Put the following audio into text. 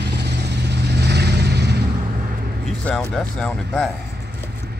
That sounded bad.